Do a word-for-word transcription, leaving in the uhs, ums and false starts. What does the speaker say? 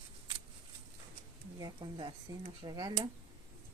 Ya cuando así nos regalan.